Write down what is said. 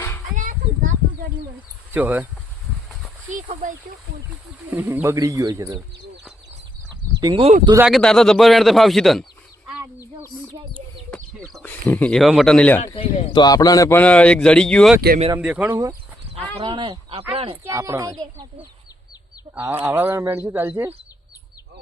અલે, આ તો જાતું જડી મને. શું હવે? શી ખબર શું ઉલટી કૂટી. બગડી ગયો છે તો. ટીંગુ, તું જા કે તાર તો જબર વેણ તો ફાવશી તન. આ રહ્યું જો, બીજા બે જડી. એવા મોટા નહીં લેવા. તો આપણાને પણ એક જડી ગયું હોય, કેમેરામાં દેખાણું હોય. આપણાને. આપણાને. નહીં દેખાતું. આવડા વેણ છે, ચાલશે.